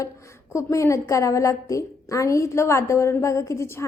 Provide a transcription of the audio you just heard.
खूप मेहनत करावं लागते. आणि इथलं वातावरण बघा किती छान.